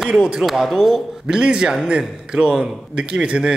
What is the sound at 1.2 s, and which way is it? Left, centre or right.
A man's voice, centre.